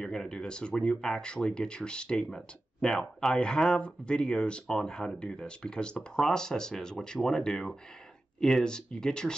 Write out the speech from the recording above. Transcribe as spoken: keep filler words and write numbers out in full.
You're gonna do this is when you actually get your statement. Now, I have videos on how to do this because the process is what you wanna do is you get your